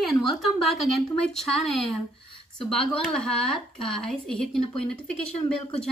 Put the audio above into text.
And welcome back again to my channel. So bago ang lahat, guys, i-hit nyo na po yung notification bell ko dyan.